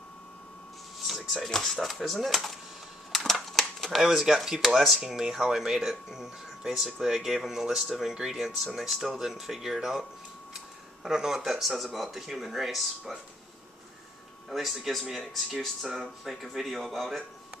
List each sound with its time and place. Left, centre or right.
1.0 s speech: centre
3.1 s typewriter: centre
4.6 s speech: centre
11.1 s speech: centre
14.5 s speech: centre